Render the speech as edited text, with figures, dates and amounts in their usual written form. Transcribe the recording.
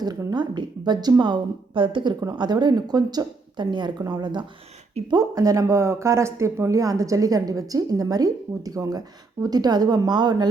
இருக்கணும்னா இப்படி பஜ்ஜி மாவு பதத்துக்கு இருக்கணும். அதை விட இன்னும் கொஞ்சம் தண்ணியாக இருக்கணும், அவ்வளோதான். இப்போது அந்த நம்ம காராஸ் தேய்ப்போம் இல்லையா, அந்த ஜல்லிக்கரண்டி வச்சு இந்த மாதிரி ஊற்றிக்கோங்க. ஊற்றிட்டு அதுவாக மாவு நல்லா.